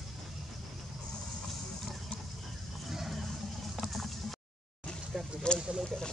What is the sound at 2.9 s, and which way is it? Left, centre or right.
Vehicle, centre.